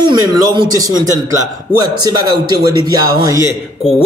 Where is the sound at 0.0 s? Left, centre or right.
Centre.